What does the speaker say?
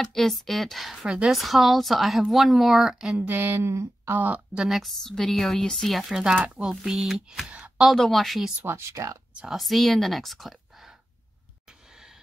That is it for this haul. So I have one more, and then the next video you see after that will be all the washi swatched out. So I'll see you in the next clip.